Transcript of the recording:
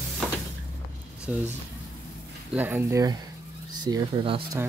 So let in there, see her for the last time.